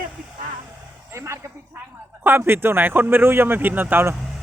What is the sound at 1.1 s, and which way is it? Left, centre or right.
Speech, right.